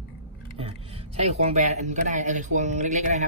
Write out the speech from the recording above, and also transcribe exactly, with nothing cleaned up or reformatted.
ใช้ควงแบนก็ได้เออควงเล็กๆก็ได้ครับ